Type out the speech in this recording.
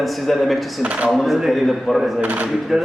Sizler emekçisiniz. Alnınızın teriyle bu paranızı evinize götürüyorsunuz.